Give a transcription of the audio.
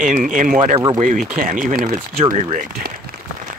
In whatever way we can, even if it's jury-rigged.